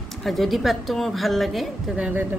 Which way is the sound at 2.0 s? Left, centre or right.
Centre.